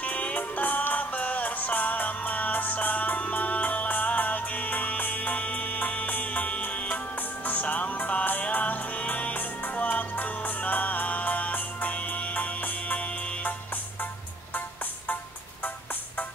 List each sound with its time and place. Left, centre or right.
0.0 s music: left